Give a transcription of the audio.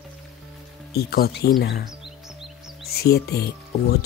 Y cocina 7 u 8.